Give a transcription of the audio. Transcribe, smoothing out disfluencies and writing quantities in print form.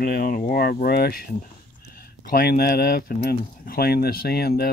On a wire brush and clean that up, and then clean this end up.